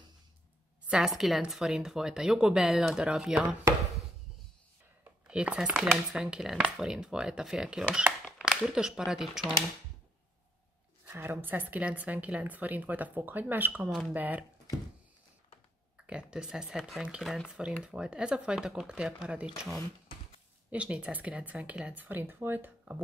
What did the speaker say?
109 forint volt a Jogobella darabja, 799 forint volt a félkilós fürtös paradicsom, 399 forint volt a fokhagymás kamember, 279 forint volt ez a fajta koktél paradicsom, és 499 forint volt a